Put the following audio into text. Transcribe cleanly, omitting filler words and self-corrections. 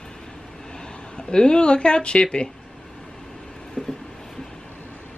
Ooh, look how chippy.